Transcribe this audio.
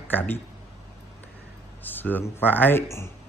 Cả đi. Sướng vãi.